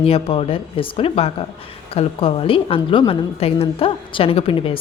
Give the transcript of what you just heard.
ధనియా powder వేసుకొని బాగా కలుపుకోవాలి. అందులో మనం తగినంత శనగపిండి.